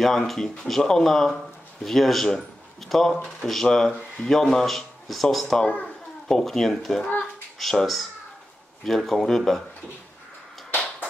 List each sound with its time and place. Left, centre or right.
0.0 s speech: centre
5.7 s a child's voice: left
6.2 s a child's voice: centre